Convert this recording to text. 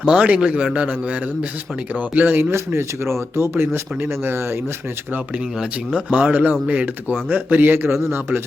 மாடு எங்களுக்கு வேண்டாம், நாங்கள் வேற எதுவும் பிசினஸ் பண்ணிக்கிறோம், இல்லை நாங்கள் இன்வெஸ்ட் பண்ணி வச்சுக்கிறோம், தோப்புல இன்வெஸ்ட் பண்ணி நாங்கள் இன்வெஸ்ட் பண்ணி வச்சுக்கிறோம் அப்படின்னு நீங்கள் நினச்சிங்கன்னா மாடெல்லாம் அவங்களே எடுத்துக்குவாங்க. பெர் ஏக்கர் வந்து 40 லட்சம்.